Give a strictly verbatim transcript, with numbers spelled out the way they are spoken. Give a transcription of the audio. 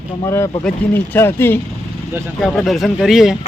તમારે ભગતજીની ઈચ્છા હતી કે આપણે દર્શન કરીએ.